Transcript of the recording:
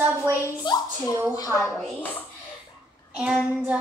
Subways to highways. And